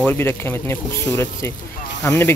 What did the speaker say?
और भी रखे हैं इतने खूबसूरत से। हमने भी।